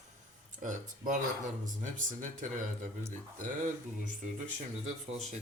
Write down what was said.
Evet, bardaklarımızın hepsini tereyağıyla birlikte buluşturduk. Şimdi de toz şeker.